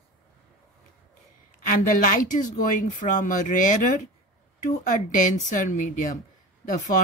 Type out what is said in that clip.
And the light is going from a rarer to a denser medium. The